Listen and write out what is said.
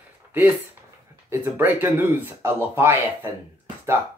This is a breaking news, a Leviathan stuff.